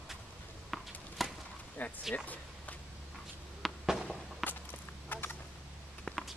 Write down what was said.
That's it.